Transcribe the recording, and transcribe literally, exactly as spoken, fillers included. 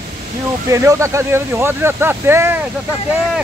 Que o pneu da cadeira de roda já tá até, já tá até